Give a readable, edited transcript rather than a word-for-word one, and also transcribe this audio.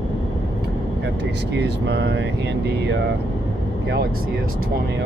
Have to excuse my handy Galaxy S20.